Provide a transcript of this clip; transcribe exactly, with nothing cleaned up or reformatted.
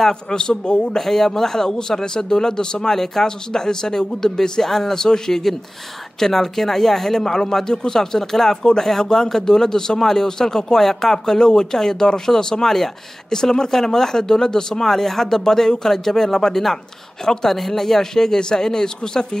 Cusub oo u dhexeeya madaxda ugu sarreysa dowladda Soomaaliya, kaasoo saddexdii sane ee ugu dambeysay aan la soo sheegin. Janaalkeena ayaa helay macluumaadyo ku saabsan khilaafka u dhexeeya hogaanka dowladda Soomaaliya oo salka ku haya qaabka loo wajahayo doorashada Soomaaliya, islamarkaana madaxda dowladda Soomaaliya hadda badi ay u kala jabeen laba dhinac. Xogtaan helna ayaa sheegaysa inay isku saf.